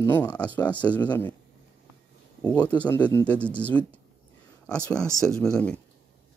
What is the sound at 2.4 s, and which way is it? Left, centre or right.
Speech, centre.